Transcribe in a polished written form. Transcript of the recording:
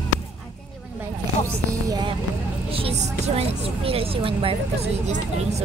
I think they want to buy KFC, yeah. She feel like she want to buy because she just drink so.